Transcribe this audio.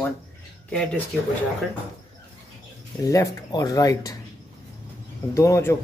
One के address के ऊपर जाकर लेफ़्ट और राइट दोनों जो।